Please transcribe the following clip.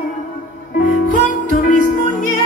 Junto a mis muñecas.